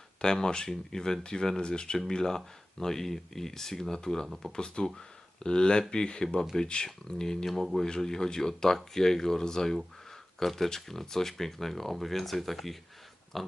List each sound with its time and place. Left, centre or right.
0.2 s speech: centre
13.3 s pig: centre